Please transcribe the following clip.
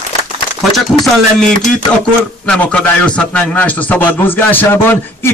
Ha csak 20 lennénk itt, akkor nem akadályozhatnánk mást a szabad mozgásában. Itt